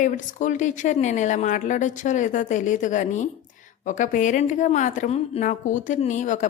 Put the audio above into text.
Private school teacher నేను ఇలా మాట్లాడొచ్చో లేదో తెలియదు కానీ ఒక పేరెంట్గా మాత్రం నా కూతుర్ని ఒక